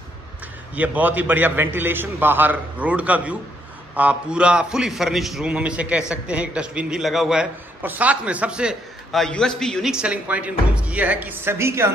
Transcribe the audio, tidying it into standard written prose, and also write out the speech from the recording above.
ये बहुत ही बढ़िया वेंटिलेशन, बाहर रोड का व्यू, पूरा fully furnished room हम इसे कह सकते हैं। एक डस्टबिन भी लगा हुआ है और साथ में सबसे USP unique selling point in rooms की यह है कि सभी के।